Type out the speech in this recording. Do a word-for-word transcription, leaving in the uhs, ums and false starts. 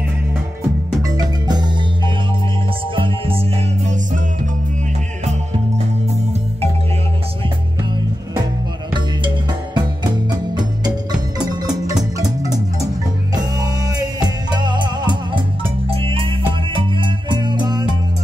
Ya mis caricias no son tuyas, ya no soy Naila para ti. Naila, ¿y por qué me abandonas?